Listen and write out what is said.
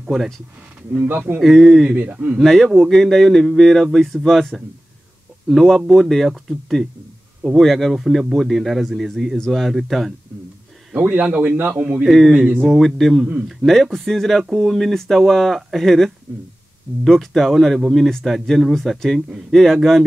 Kukola ki? Nva ku kebera. Naye bw'ogendayo ne bibeera vice versa, nowa boda eyakututte oba oyagala ofune boda endala zino eza return. Owulira nga wenna omubiri gumenyese. Ng'oweddemu. Naye kusinziira ku minisita wa health, Dr. Honorable Minister Jane Ruth Aceng, ye yagambye.